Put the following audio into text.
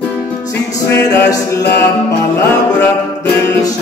Sincera es la palabra del